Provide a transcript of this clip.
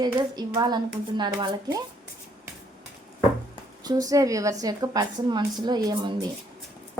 Messages ఇవ్వాలనుకుంటున్నారు వాళ్ళకి? చూసే viewers యొక్క పర్సన్ మనసులో ఏముంది?